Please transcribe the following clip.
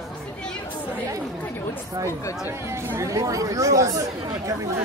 Girls are coming.